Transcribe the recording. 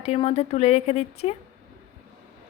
বাটির মধ্যে তুলে রেখে দিচ্ছি।